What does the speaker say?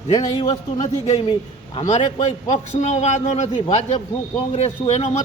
જેને એ વસ્તુ નથી ગમી. અમારે કોઈ પક્ષનો વાંધો નથી, ભાજપ શું કોંગ્રેસ શું એનો મત.